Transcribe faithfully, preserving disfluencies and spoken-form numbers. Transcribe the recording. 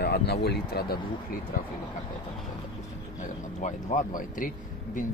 одного литра до двух литров, или как этот, допустим, тут, наверное, два и два, два и три бензин.